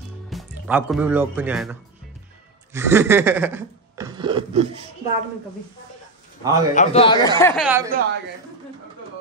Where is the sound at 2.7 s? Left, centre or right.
Centre.